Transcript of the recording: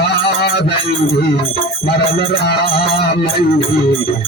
కాదండి మరల రామండి.